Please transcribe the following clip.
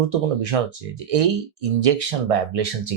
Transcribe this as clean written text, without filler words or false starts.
গুরুত্বপূর্ণ বিষয় হচ্ছে যে এই ইনজেকশন বা অ্যাবলেশন।